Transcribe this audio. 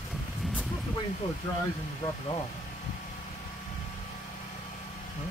You're supposed to wait until it dries and rub it off.